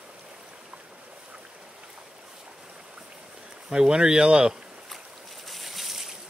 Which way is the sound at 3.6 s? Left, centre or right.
Right.